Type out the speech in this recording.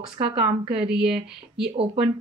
का काम कर रही है, ये ओपन।